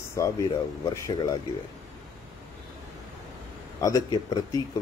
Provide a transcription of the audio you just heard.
ಸಾವಿರ ವರ್ಷಗಳಾಗಿವೆ. ಅದಕ್ಕೆ ಪ್ರತೀಕ.